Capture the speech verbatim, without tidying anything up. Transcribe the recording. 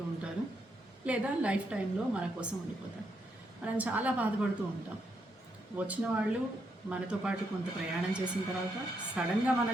ఉంటారు, లేదా లైఫ్ టైంలో మన కోసం ఉండిపోతారు. మనం చాలా బాధపడుతూ ఉంటాం. వచ్చిన వాళ్ళు మనతో పాటు కొంత ప్రయాణం చేసిన తర్వాత సడన్గా మన.